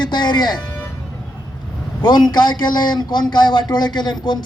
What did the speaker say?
तयारी आहे. कोण काय केलंय आणि कोण काय वाटोळे केले आणि कोण.